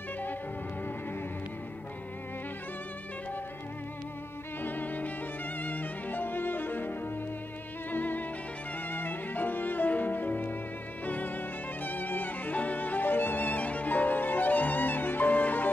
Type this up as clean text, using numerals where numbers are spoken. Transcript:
(no speech)